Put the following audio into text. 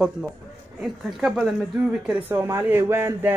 Qodno intan ka badan ma duubi kari, Soomaaliya waan.